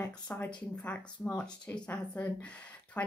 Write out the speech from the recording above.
Exciting Facts, March 2023.